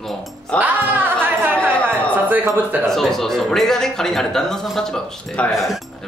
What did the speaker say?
の。ああ、はいはいはいはい。撮影かぶってたからね。そうそうそう。俺がね、仮にあれ旦那さん立場として、はいはい。で